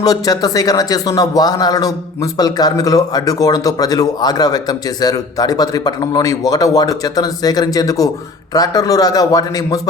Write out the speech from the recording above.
చెత్త సేకరణ చేస్తున్న వాహనాలను మున్సిపల్ కార్మికులు అడ్డుకోవడంతో ప్రజలు ఆగ్రహం వ్యక్తం చేశారు. తాడిపత్రి పట్టణంలోని 1వ వార్డు చెత్తను సేకరించేందుకు ట్రాక్టర్లు రాగా వాటిని మున్సిపల్